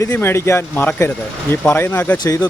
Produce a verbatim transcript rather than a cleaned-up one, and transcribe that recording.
എഴുതി മേടിക്കാൻ മറക്കരുത്. ഈ പറയുന്നതൊക്കെ ചെയ്തു.